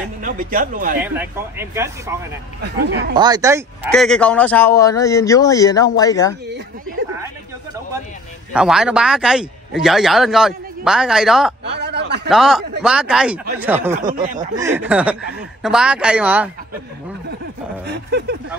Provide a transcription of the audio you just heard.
Nó bị chết luôn rồi. Em lại con em kết cái con này nè. Rồi tí, cái con đó sao nó dướng hay gì nó không quay kìa. Phải, nó chưa có đủ binh. Không phải, nó bá cây. Dở dở lên coi. Bá cây đó. Đó, bá cây. Nó bá cây mà.